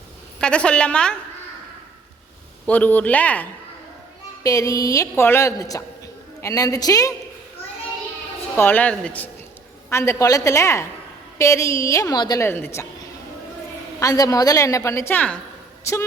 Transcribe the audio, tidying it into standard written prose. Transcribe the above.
கதை சொல்லலாமா? ஒரு ஊரில் பெரிய குளம் இருந்துச்சாம். என்ன இருந்துச்சு? குளம் இருந்துச்சு. அந்த குளத்துல பெரிய முதலை இருந்துச்சாம். அந்த முதலை என்ன பண்ணுச்சான்? சும்மா.